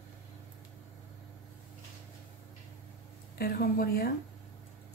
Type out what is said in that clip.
এরকম করিয়া।